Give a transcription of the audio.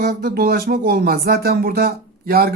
Sokakta dolaşmak olmaz. Zaten burada yargı